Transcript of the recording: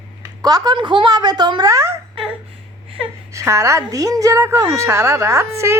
কখন ঘুমাবে তোমরা? সারা দিন যেরকম সারা রাত সেই।